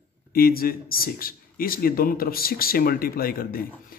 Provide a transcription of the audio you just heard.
is 6, इसलिए दोनों तरफ 6 से मल्टीप्लाई कर दें।